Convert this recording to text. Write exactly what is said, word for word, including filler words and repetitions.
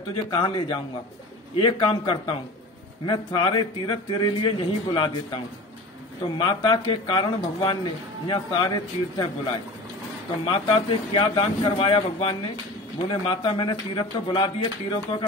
तुझे कहाँ ले जाऊंगा, एक काम करता हूं, मैं सारे तीर्थ तेरे लिए यहीं बुला देता हूं। तो माता के कारण भगवान ने यहाँ सारे तीर्थ बुलाए। तो माता से क्या दान करवाया भगवान ने? बोले माता मैंने तीर्थ तो बुला दिए, तीर्थों का।